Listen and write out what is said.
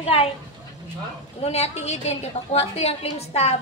Guy. Ingon ni Ate Eden kay pakuha to yung claim stub.